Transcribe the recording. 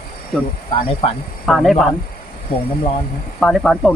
จุด ป่าในฝัน ป่าในฝัน โป่งน้ำร้อนฮะ ป่าในฝันโป่ง